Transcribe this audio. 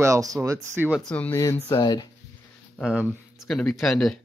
Well, so let's see what's on the inside. It's going to be kind of